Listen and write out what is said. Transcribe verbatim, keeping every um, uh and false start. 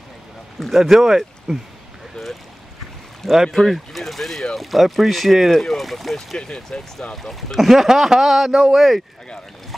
I do it. I'll do it. I pre Give me the video. I appreciate it. Video of a fish getting its head stomped. No way. I got her.